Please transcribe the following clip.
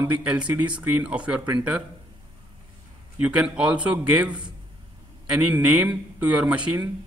On the LCD screen of your printer. You can also give any name to your machine.